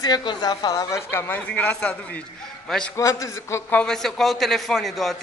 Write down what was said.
Se recusar a falar, vai ficar mais engraçado o vídeo. Mas qual vai ser, qual o telefone do hotel?